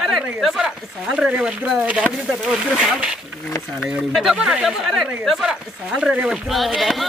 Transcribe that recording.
సాలరా రే వద్దురా, సాలరా రే వద్దురా.